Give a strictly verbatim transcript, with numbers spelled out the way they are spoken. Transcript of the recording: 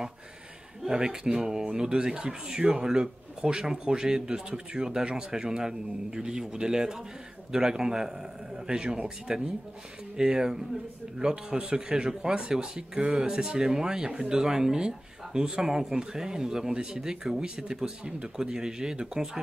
Avec nos, nos deux équipes sur le prochain projet de structure d'agence régionale du livre ou des lettres de la grande région Occitanie. Et euh, l'autre secret, je crois, c'est aussi que Cécile et moi, il y a plus de deux ans et demi, nous nous sommes rencontrés et nous avons décidé que oui, c'était possible de co-diriger, de construire.